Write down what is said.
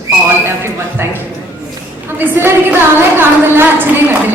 All, everyone, thank you. ആ വിസിലടിക്കുന്ന ആളെ കാണുന്നില്ല, അച്ഛനെ കണ്ടില്ല.